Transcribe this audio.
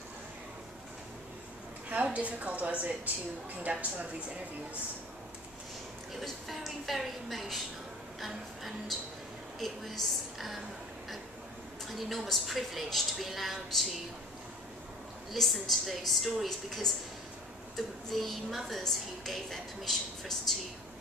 How difficult was it to conduct some of these interviews? It was very, very emotional, and it was an enormous privilege to be allowed to listen to those stories, because the mothers who gave their permission for us to